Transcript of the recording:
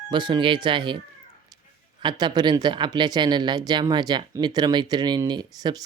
बसून घ्यायचं आहे. आतापर्यंत आपल्या चॅनलला ज्या माझ्या मित्रमैत्रिणींनी.